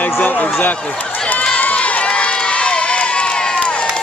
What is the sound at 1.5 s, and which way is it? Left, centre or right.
Crowd, left.